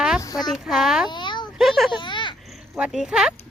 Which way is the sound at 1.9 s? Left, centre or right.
Left.